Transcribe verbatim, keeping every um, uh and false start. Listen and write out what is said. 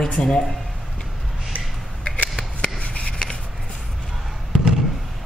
Weeks in it.